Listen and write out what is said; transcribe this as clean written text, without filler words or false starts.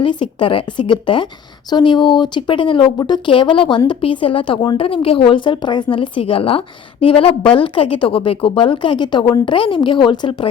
ಸಿಗುತ್ತೆ. ಸೊ ನೀವು ಚಿಕ್ಕಪೇಟೆನಲ್ಲಿ ಹೋಗ್ಬಿಟ್ಟು ಕೇವಲ ಒಂದು ಪೀಸ್ ಎಲ್ಲ ತೊಗೊಂಡ್ರೆ ನಿಮಗೆ ಹೋಲ್ಸೇಲ್ ಪ್ರೈಸ್ನಲ್ಲಿ ಸಿಗಲ್ಲ. ನೀವೆಲ್ಲ ಬಲ್ಕಾಗಿ ತೊಗೋಬೇಕು. ಬಲ್ಕಾಗಿ ತೊಗೊಂಡ್ರೆ ನಿಮಗೆ ಹೋಲ್ಸೇಲ್ ಪ್ರೈಸ್.